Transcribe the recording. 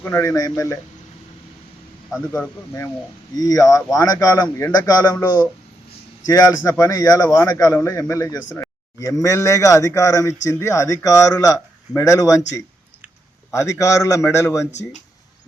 అడిగిన ఎమ్మెల్యే. అందుకొరకు మేము ఈ వానకాలం, ఎండాకాలంలో చేయాల్సిన పని ఇవాళ వానకాలంలో ఎమ్మెల్యే చేస్తున్నాడు. ఎమ్మెల్యేగా అధికారం ఇచ్చింది అధికారుల మెడలు వంచి.